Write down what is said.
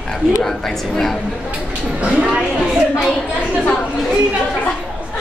Happy Valentine's Day, ma'am.